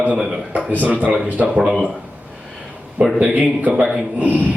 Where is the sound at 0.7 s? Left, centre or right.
Right.